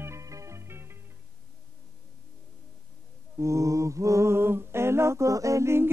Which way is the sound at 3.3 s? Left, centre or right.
Right.